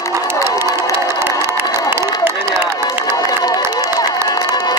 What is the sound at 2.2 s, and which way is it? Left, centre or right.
Run, right.